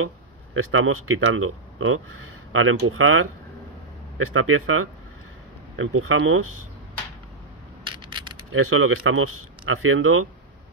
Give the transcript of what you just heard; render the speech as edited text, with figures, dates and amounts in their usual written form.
Estamos quitando, ¿no? Al empujar esta pieza, empujamos, eso es lo que estamos haciendo.